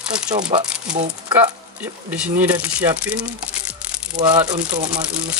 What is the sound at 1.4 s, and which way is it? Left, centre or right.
Speech, centre.